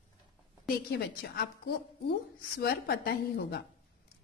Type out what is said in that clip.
देखिए बच्चों, आपको उ स्वर पता ही होगा।